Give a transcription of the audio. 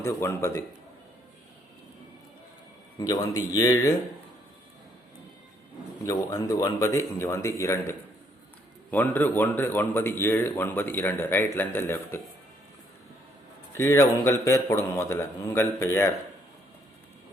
9, இங்கே வந்து 7, இங்கே வந்து 9, இங்கே வந்து 2. 1 1 9 7 9 2. ரைட்லேருந்து லெஃப்ட்டு. கீழே உங்கள் பெயர் போடுங்க. முதல்ல உங்கள் பெயர்.